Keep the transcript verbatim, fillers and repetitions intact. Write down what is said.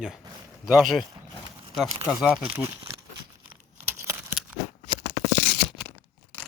Даже, так сказати, тут.